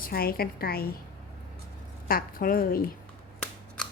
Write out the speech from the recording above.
ใช้กรรไกร ตัดเขาเลย